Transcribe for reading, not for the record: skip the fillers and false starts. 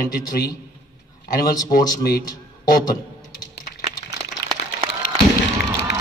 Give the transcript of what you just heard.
23 Annual Sports Meet open.